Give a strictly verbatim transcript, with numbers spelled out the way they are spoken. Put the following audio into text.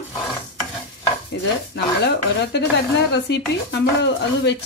ഇത് നമ്മൾ ഓരോരുത്തർ തരുന്ന റെസിപ്പി നമ്മൾ അത് വെച്ച്.